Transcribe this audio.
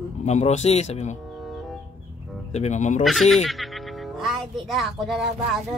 Ma'am Rosie, sabi mo. Sabi mo, Ma'am Rosie. Ay, di na. Ako na lang ba? Ano?